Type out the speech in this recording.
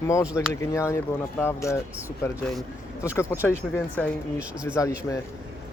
Morzu, także genialnie, było naprawdę super dzień. Troszkę odpoczęliśmy więcej, niż zwiedzaliśmy.